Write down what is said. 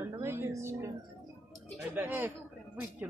Давайте. Эх, выкину.